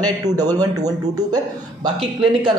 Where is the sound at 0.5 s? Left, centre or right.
Centre.